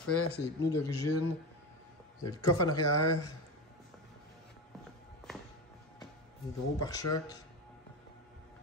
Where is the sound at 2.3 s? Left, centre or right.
Left.